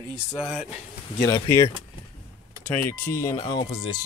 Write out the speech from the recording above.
Each side, get up here, turn your key in the on position.